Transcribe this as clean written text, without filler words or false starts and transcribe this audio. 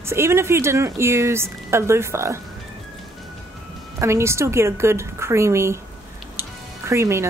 So even if you didn't use a loofa, I mean, you still get a good creaminess.